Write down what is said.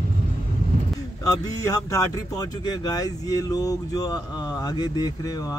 अभी हम ठाठरी पहुंच चुके हैं गाइस। ये लोग जो आगे देख रहे हो।